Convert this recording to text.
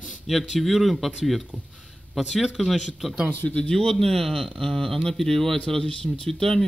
И активируем подсветку. Подсветка, значит, там светодиодная, она переливается различными цветами.